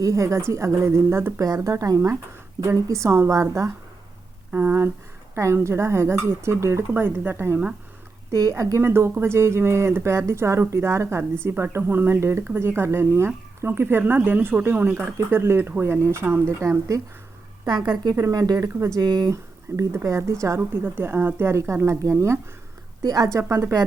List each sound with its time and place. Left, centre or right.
0.0 s speech: right
1.4 s speech: right
4.5 s speech: right
8.3 s speech: right
8.9 s speech: right
17.7 s speech: right
18.1 s speech: right
18.9 s speech: right
19.3 s speech: right
20.6 s speech: right
23.4 s speech: right